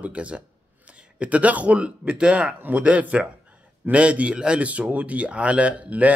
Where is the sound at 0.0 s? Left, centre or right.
Right.